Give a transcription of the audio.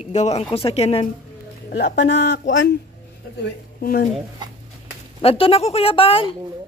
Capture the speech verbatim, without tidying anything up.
Gawa ang kong sakyanan. Wala pa na kuan. Human. Adto na ko, Kuya Bal.